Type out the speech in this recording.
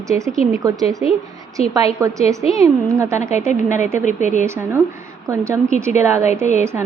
చేసి కిందికి వచ్చేసి పైకి వచ్చేసి ఇంకా తనకైతే డిన్నర్ అయితే ప్రిపేర్ చేశాను. కొంచెం కిచిడి లాగా అయితే చేశాను.